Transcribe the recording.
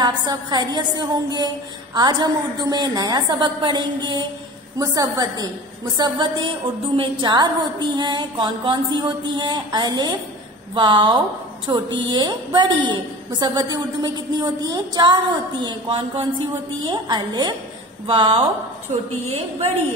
आप सब खैरियत से होंगे। आज हम उर्दू में नया सबक पढ़ेंगे, मुसव्वतें। मुसव्वतें उर्दू में चार होती हैं। कौन कौन सी होती हैं? अलिफ, वाव, छोटी ए, बड़ी ए। मुसव्वतें उर्दू में कितनी होती हैं? चार होती हैं। कौन कौन सी होती है? अलिफ, वाव, छोटी ए, बड़ी।